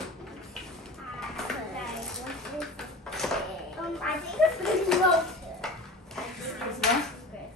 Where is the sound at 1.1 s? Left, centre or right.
Centre.